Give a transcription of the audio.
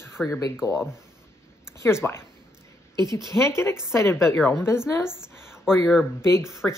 For your big goal. Here's why. If you can't get excited about your own business or your big freaking